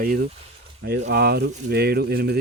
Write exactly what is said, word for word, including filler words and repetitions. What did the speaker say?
ఐదు ఐదు ఆరు ఏడు ఎనిమిది.